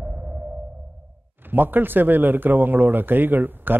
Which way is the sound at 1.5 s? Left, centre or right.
Right.